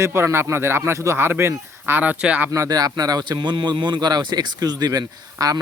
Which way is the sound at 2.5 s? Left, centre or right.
Right.